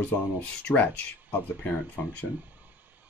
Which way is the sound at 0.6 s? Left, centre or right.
Left.